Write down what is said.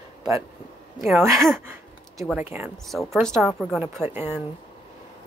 But, you know, do what I can. So first off, we're going to put in